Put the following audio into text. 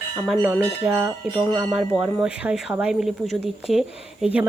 আমার ননদরা এবং আমার বরমশাই সবাই মিলে পুজো দিচ্ছে। এই যে।